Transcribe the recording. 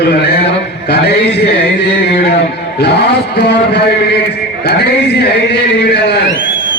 நேரம் கடைசி 5 நிமிடம். Last for 5 minutes. கடைசி 5 நிமிடங்கள்.